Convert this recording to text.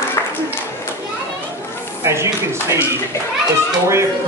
As you can see, the story of